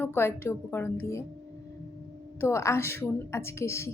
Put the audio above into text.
কয়েকটি উপকরণ দিয়ে। তো আসুন আজকে।